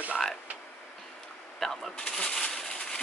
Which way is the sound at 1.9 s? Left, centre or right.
Centre.